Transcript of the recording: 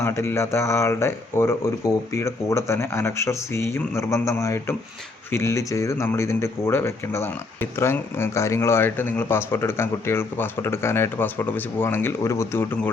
നാട്ടിലില്ലാത്ത ആളുടെ ഒരു കോപ്പിയുടെ കൂടെ തന്നെ അനക്ഷർ സിയും നിർബന്ധമായിട്ടും ഫില്ല് ചെയ്ത് നമ്മൾ ഇതിന്റെ കൂടെ വെക്കേണ്ടതാണ്. ഇത്രയും കാര്യങ്ങളുമായിട്ട് നിങ്ങൾ പാസ്പോർട്ട് എടുക്കാൻ, കുട്ടികൾക്ക് പാസ്പോർട്ട് എടുക്കാനായിട്ട് പാസ്പോർട്ട് ഓഫീസിൽ പോവുകയാണെങ്കിൽ ഒരു ബുദ്ധിമുട്ടും.